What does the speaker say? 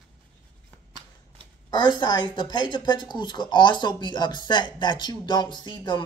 Earth signs, the Page of Pentacles could also be upset that you don't see them